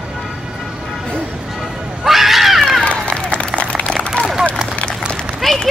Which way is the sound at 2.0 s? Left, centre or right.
Centre.